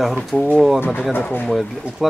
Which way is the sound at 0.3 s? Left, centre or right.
Left.